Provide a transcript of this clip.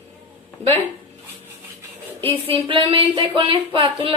¿Ves? Y simplemente con la espátula.